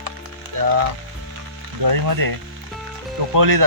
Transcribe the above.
त्या गळीमध्ये तुपवली जाते.